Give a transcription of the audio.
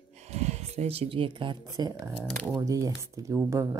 Sljedeće dvije kartice, ovdje jeste ljubav.